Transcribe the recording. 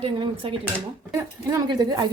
ഇങ്ങനെ മിക്സ് ആക്കിയിട്ടുണ്ടായിരുന്നു. ഇനി നമുക്കിതിലേക്ക് അരി.